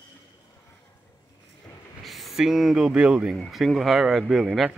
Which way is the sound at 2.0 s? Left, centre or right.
Centre.